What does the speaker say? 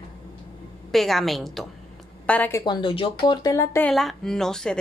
pegamento para que cuando yo corte la tela no se